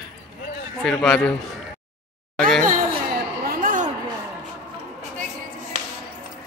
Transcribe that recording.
फिर बाद में आ गए हैं।